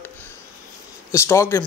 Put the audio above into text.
Stock.